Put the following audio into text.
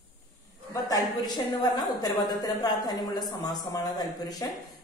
അപ്പൊ തൽപുരുഷൻ എന്ന് പറഞ്ഞാൽ ഉത്തരപദത്തിന് പ്രാധാന്യമുള്ള സമാസമാണ് തൽപുരുഷൻ.